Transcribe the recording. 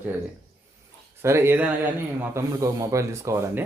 వచ్చేది. సరే, ఏదైనా కానీ మా తమ్ముడికి ఒక మొబైల్ తీసుకోవాలండి.